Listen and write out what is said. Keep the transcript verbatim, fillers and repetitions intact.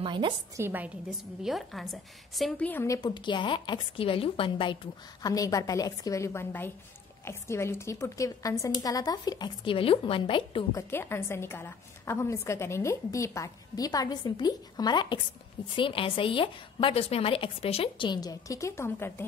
Minus three by ten, this will be your answer. Simply हमने put किया है x की value one by two. हमने एक बार पहले x की value one by x की value three put के आंसर निकाला था, फिर x की value one by two करके आंसर निकाला। अब हम इसका करेंगे B part. B part भी सिंपली हमारा एक्स सेम ऐसा ही है, बट उसमें हमारे एक्सप्रेशन चेंज है, ठीक है। तो हम करते हैं।